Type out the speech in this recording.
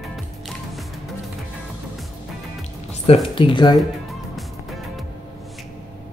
Safety guide.